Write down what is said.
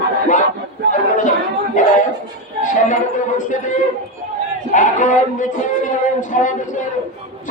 সম্মানিত উপস্থিতি, এখন মিছিল এবং সমাবেশের।